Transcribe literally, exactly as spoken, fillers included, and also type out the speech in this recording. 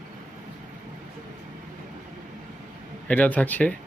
এটা থাকছে।